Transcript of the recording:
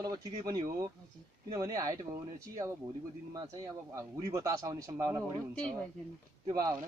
अब ठिकै पनि हो, किनभने हाइट भयो भने चाहिँ अब भोलिको दिनमा चाहिँ अब हुरी बतास आउने सम्भावना बढी हुन्छ। त्यो भए।